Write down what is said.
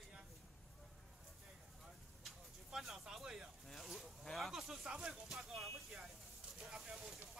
一班老三尾啊！系啊，有，系啊。我阁剩三尾500块啦，要食的，无后壁无上。